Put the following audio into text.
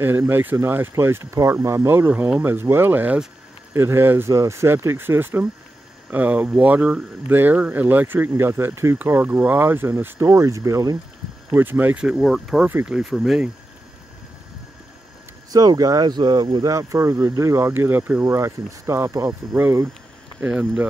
And it makes a nice place to park my motorhome, as well as it has a septic system, water there, electric, and got that two-car garage and a storage building, which makes it work perfectly for me. So guys, without further ado, I'll get up here where I can stop off the road and